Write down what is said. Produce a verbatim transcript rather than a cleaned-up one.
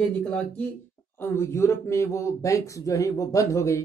निकला कि यूरोप में वो बैंक्स जो हैं वो बंद हो गए।